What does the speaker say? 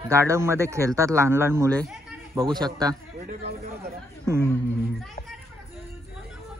Garden मध्ये खेळतात लहान लहान मुले, बघू शकता.